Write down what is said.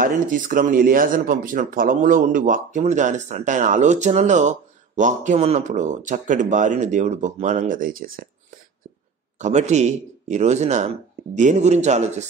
భార్యను తీసుకురమ్మని ఎలియాజరును పంపించిన పొలములో ఉండి వాక్యమును ధ్యానిస్తాడు. అంటే ఆయన ఆలోచనలో వాక్యం ఉన్నప్పుడు చక్కటి భార్యను దేవుడు బహుమానంగా దయచేశాడు. కాబట్టి ఈ రోజున దేని గురించి ఆలోచిస్తారు?